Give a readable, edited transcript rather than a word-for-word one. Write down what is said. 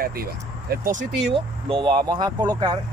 Negativa. El positivo lo vamos a colocar.